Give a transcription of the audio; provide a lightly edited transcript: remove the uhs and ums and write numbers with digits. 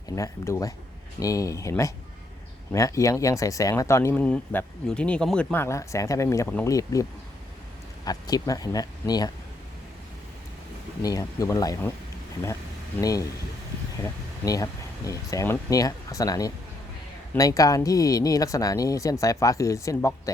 เห็นไหมดูไหมนี่เห็นไหม เห็นไหมเอียงเอียงใส่แสงนะตอนนี้มันแบบอยู่ที่นี่ก็มืดมากแล้วแสงแทบไม่มีแล้วผมต้องรีบรีบ อัดคลิปนะเห็นไหมนี่ฮะ นี่ครับอยู่บนไหล่ของนี้เห็นไหมฮะนี่ เห็นไหมนี่ครับนี่แสงมันนี่ฮะลักษณะนี้ ในการที่นี่ลักษณะนี้เส้นสายฟ้าคือเส้นบล็อกแต